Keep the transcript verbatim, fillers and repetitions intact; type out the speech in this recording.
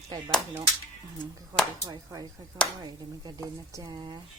ไก่บ้านพี่น้องอื้อหือค่อยๆค่อยๆค่อยๆค่อยๆเดี๋ยวมันกระเด็นนะจ๊ะ